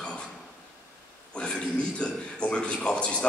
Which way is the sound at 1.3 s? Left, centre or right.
Centre.